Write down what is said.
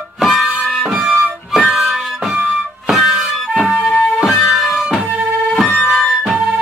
(no speech)